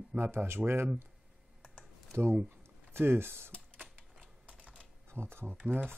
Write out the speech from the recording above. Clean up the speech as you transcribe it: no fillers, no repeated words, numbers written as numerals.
Ma page web. Donc, 10, 139.